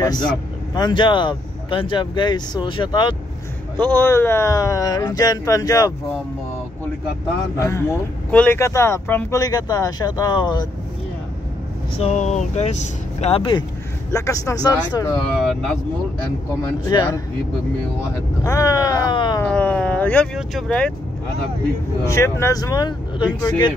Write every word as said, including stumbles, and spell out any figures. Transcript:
Punjab. Punjab. Punjab guys. So shout out to all uh, Indian Punjab. From uh, Kolikata, Nazmul. Kolikata, from Kolikata, shout out. Yeah. So guys, grabe. Lakas ng Like sandstorm. uh, Nazmul and comment, Yeah. share, give me what. Ah, you have YouTube, right? Other big uh, Chef Nazmul, don't forget.